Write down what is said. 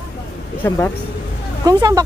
Isang box? Kung isang box.